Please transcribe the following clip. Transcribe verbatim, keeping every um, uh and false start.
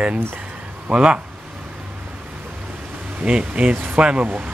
And voila, it is flammable.